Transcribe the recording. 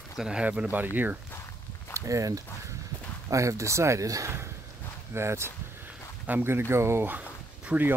than I have in about a year. And I have decided that I'm gonna go pretty